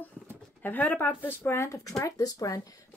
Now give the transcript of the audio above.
Have heard about this brand, have tried this brand.